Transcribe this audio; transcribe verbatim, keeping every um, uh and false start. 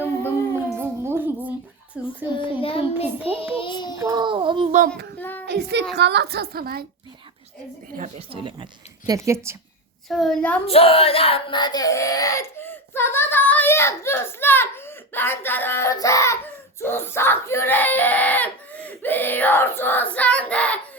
Bum bum bum bum bum. Tım tım pum pum pum pum pum bum. Eski Galatasaray. Beraber söyle hadi. Gel geç. Söylenmedi. Söylenmedi hiç. Sana layık düşler. Benden önce tutsak yüreğim. Biliyorsun sen de.